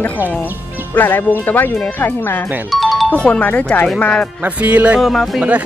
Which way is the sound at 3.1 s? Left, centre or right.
Centre.